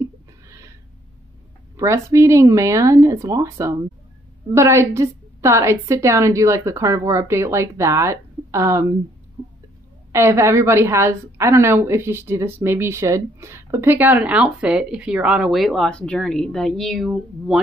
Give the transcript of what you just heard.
Breastfeeding man is awesome. But I just thought I'd sit down and do like the carnivore update like that. If everybody has, I don't know if you should do this, maybe you should, but pick out an outfit if you're on a weight loss journey that you want.